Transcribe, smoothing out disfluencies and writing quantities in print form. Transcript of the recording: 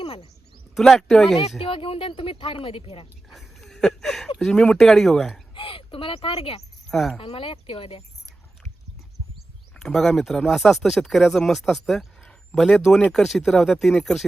मला. तुला ॲक्टिवा घ्यायची? मला ॲक्टिवा घेऊन द्या आणि तुम्ही थार मध्ये फिरा. म्हणजे मी मोठी गाडी घेऊ काय? तुम्हाला थार घ्या आणि मला ॲक्टिवा द्या. बघा मित्रांनो, असं असतं शेतकऱ्याचं, मस्त असतं. भले 2 एकर शेती राहू द्या, 3 एकर शेती.